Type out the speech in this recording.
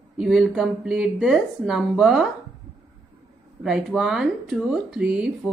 You will complete this number. Write 1, 2, 3, 4.